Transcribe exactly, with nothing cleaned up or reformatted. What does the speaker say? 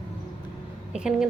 এখানে।